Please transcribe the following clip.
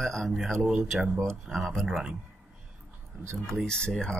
I'm your HelloWorld chatbot. I'm up and running. And simply say hi.